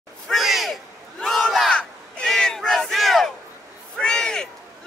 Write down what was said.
Free Lula in Brazil! Free!